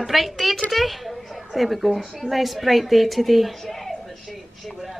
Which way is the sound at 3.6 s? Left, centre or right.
Centre.